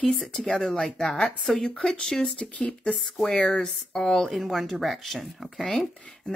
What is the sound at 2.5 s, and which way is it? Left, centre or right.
Speech, left.